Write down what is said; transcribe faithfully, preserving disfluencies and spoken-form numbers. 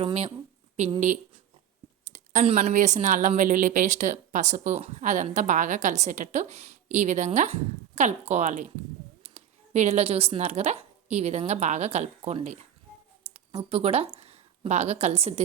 పిండి అండ్ మనం వేసిన అల్లం వెల్లుల్లి పేస్ట్, పసుపు అదంతా బాగా కలిసేటట్టు ఈ విధంగా కలుపుకోవాలి. వీడియోలో చూస్తున్నారు కదా, ఈ విధంగా బాగా కలుపుకోండి. ఉప్పు కూడా బాగా కలిసిద్ది.